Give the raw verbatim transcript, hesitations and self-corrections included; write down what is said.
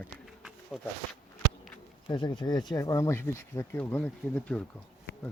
O tak. Czekaj, czekaj, czekaj, ja ci- ona musi być taki ogonek, jedno piórko.